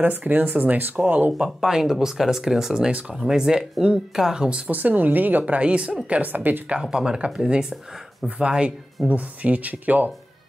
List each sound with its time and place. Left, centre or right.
0.0 s speech: right
1.6 s speech: centre
4.6 s speech: right
5.4 s speech: right
6.7 s speech: centre; by 10.1 s right